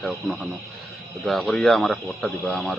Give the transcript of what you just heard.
কোনোখানো। তো দয়া করিয়া আমার খবরটা দিবা। আমার।